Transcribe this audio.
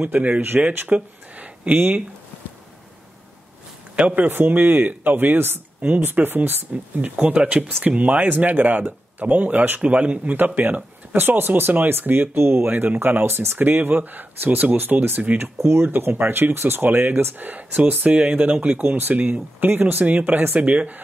Muito energética e é o perfume, talvez um dos perfumes contratipos que mais me agrada, tá bom? Eu acho que vale muito a pena. Pessoal, se você não é inscrito ainda no canal, se inscreva. Se você gostou desse vídeo, curta, compartilhe com seus colegas. Se você ainda não clicou no sininho, clique no sininho para receber.